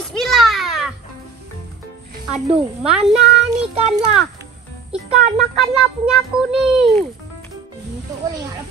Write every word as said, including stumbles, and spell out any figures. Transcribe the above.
Bismillah. Aduh, mana nih ikan lah? Ikan makanlah punya aku nih. Untuk.